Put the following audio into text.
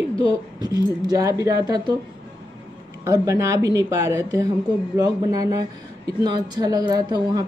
दो जा भी रहा था तो और बना भी नहीं पा रहे थे। हमको ब्लॉग बनाना इतना अच्छा लग रहा था वहाँ।